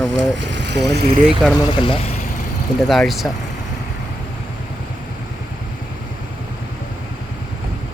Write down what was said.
നമ്മൾ ഫോണിൽ വീഡിയോയിൽ കാണുന്ന കണക്കല്ല ഇതിന്റെ താഴ്ച.